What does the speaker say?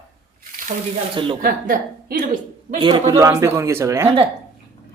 खाऊ दे त्याला. चल लवकर. हा, धर. इकडे बैस. बैस पप्पा घे रे पिल्लू, आंबे खाऊन घे सगळे, हा? धर.